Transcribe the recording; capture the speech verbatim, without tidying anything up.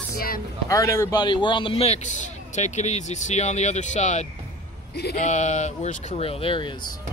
Yeah. All right, everybody, we're on the mix. Take it easy. See you on the other side. Uh, where's Kirill? There he is.